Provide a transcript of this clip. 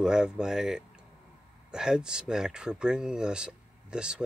Have my head smacked for bringing us this way.